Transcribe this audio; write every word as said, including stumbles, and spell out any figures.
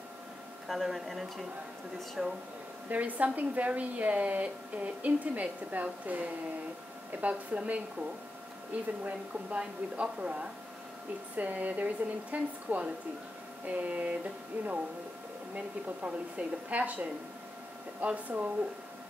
Color and energy to this show. There is something very uh, uh, intimate about, uh, about flamenco, even when combined with opera. It's, uh, there is an intense quality uh, that, you know, many people probably say the passion, but also.